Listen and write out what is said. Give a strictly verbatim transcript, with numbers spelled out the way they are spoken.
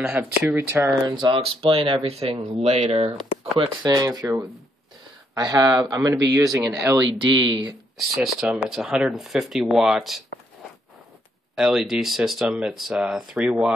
I have two returns. I'll explain everything later. Quick thing, if you're, I have, I'm gonna be using an L E D system. It's a hundred fifty watt L E D system. It's uh, three watt.